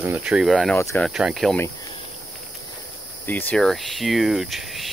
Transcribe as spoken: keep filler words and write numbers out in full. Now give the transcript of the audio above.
In the tree, but I know it's gonna try and kill me. These here are huge,